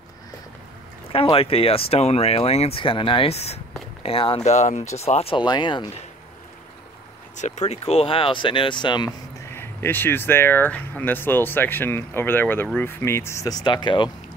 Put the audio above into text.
Kind of like the stone railing, it's kind of nice. And just lots of land. It's a pretty cool house. I noticed some issues there on this little section over there where the roof meets the stucco.